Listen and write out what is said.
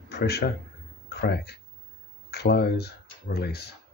Pressure, crack, close, release.